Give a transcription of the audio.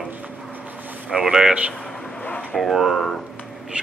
I would ask for